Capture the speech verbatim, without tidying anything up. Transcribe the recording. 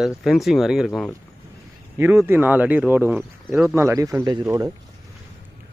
Fencing வரைக்கும் இருக்கும் உங்களுக்கு. இருபத்தி நாலு அடி ரோடு உங்களுக்கு, இருபத்தி நாலு அடி ஃப்ரண்டேஜ் ரோடு.